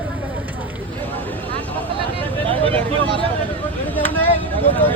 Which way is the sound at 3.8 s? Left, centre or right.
Centre.